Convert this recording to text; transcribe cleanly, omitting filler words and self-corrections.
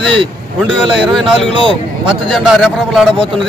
2024లో పచ్చ జెండా రెపరెపలాడబోతున్నది.